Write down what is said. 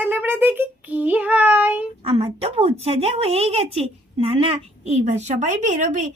তাহলে আমরা দেখি কি হয়। আমার তো ভূত সাজা হয়েই গেছে। না না, এইবার সবাই বেরোবে।